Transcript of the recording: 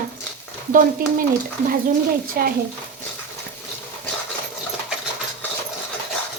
2-3 minute भाजून घ्यायचे आहे.